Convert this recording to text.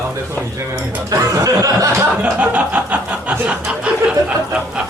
다음 대통령 이재명이다.